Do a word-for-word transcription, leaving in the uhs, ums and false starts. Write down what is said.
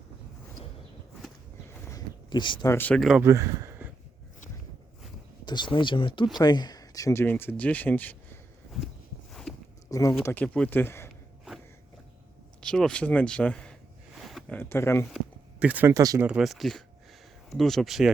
Jakieś starsze groby też znajdziemy tutaj. tysiąc dziewięćset dziesięć. Znowu takie płyty. Trzeba przyznać, że teren tych cmentarzy norweskich dużo przyjaźniejszy.